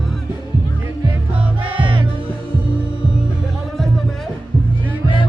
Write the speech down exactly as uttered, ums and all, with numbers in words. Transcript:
ရင်တွေခေါ်မဲ့လူ အားလုံးလိုက်တော့မယ်။